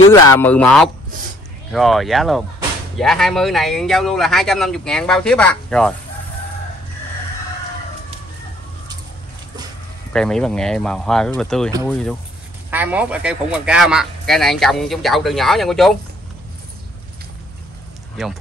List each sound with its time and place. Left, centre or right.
0.0 s speech: centre
10.1 s speech: centre